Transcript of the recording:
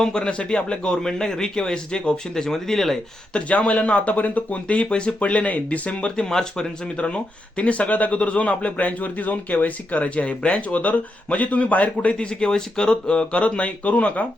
करण्यासाठी आपल्या गव्हर्नमेंटने री केवायसीचे एक ऑप्शन त्याच्यामध्ये दिलेलं आहे. तर ज्या महिलांना आतापर्यंत कोणतेही पैसे पडले नाही डिसेंबर ते मार्च पर्यंत मित्रांनो, त्यांनी सगळ्यात अगोदर जाऊन आपल्या ब्रँचवरती जाऊन केवायसी करायची आहे. ब्रँच अदर म्हणजे तुम्ही बाहेर कुठे तिची केवायसी करत नाही, करू नका.